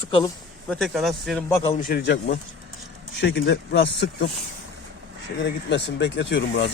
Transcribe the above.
Sıkalım ve tekrardan silelim, bakalım işe yarayacak mı? Şu şekilde biraz sıktım. Şeylere gitmesin, bekletiyorum biraz.